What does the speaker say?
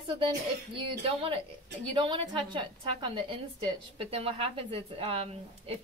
So then if you don't want to tuck on the in stitch, but then what happens is if